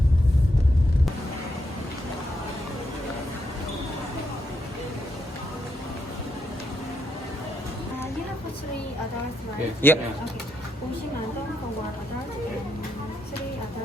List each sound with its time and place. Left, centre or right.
9.8 s speech: centre